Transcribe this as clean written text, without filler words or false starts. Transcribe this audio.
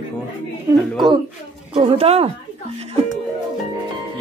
को हलवा। को होता।